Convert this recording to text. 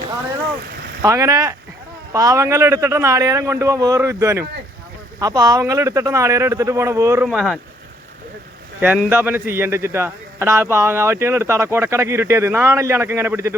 അങ്ങനെ പാവങ്ങൾ എടുത്തിട്ട് നാളികേരം കൊണ്ടുപോകാൻ വേറൊരു വിദ്വാനും, ആ പാവങ്ങൾ എടുത്തിട്ട് നാളികേരം എടുത്തിട്ട് പോണ വേറൊരു മഹാൻ. എന്താ പിന്നെ ചെയ്യണ്ട ചിട്ടാ? എടാ, ആ പാവങ്ങൾ എടുത്ത് അടക്കോടക്കടക്ക് ഇരുട്ടിയത് നാണല്ലേ അണക്ക് ഇങ്ങനെ പിടിച്ചിട്ട്.